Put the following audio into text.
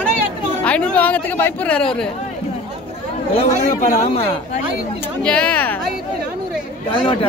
500 ரூபாய் வாங்கிறதுக்கு பயப்படுறாரு அவரு. ஆமா. இங்க.